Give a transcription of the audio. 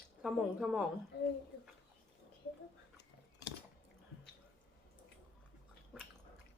สมองสมอง